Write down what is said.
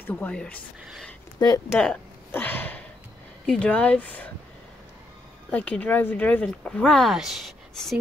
The wires. That you drive, like you drive, you drive and crash.